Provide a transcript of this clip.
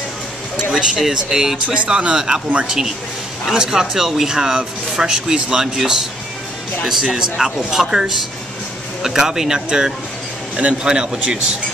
Which is a twist on an apple martini. In this cocktail we have fresh squeezed lime juice. This is apple puckers, agave nectar, and then pineapple juice.